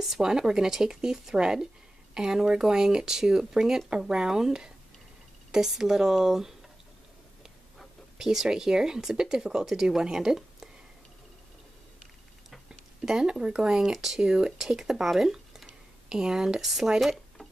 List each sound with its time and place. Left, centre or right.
0.0 s speech: centre
8.2 s speech: centre
12.4 s a sound: centre
13.6 s speech: centre